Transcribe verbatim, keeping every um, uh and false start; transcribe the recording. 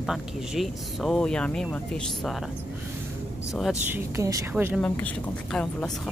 كيجي so yummy وما فيهش السعرات. So هادشي كاين شي حوايج اللي ما يمكنش لكم تلقاوهم في بلاصة.